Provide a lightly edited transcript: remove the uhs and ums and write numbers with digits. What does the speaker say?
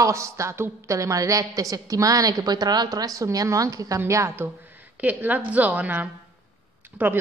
Crosta tutte le maledette settimane, che poi tra l'altro adesso mi hanno anche cambiato, che la zona proprio.